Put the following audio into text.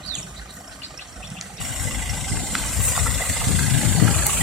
(no speech)